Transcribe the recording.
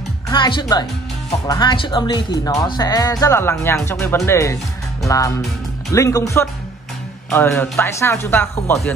Hai chiếc đẩy hoặc là hai chiếc âm ly thì nó sẽ rất là lằng nhằng trong cái vấn đề là link công suất. Tại sao chúng ta không bỏ tiền?